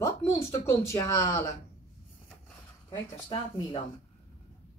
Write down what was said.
Badmonster komt je halen. Kijk, daar staat Milan.